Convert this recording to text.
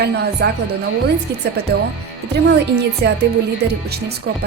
Закладу Нововолинський ЦПТО підтримали ініціативу лідерів учнівського.